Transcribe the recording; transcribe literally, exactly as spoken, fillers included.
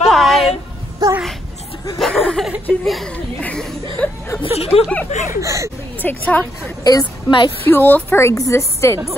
Bye. Bye. TikTok is my fuel for existence.